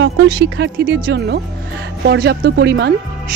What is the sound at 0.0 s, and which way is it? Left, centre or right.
Speech, right.